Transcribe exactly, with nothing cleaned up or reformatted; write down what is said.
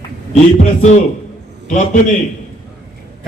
ఈ ప్రెస్ క్లబ్ని.